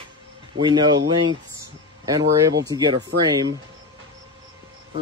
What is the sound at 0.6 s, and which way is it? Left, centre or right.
Speech, centre.